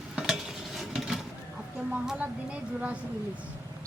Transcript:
আজকে মহলার দিনে জোড়া ইলিশ।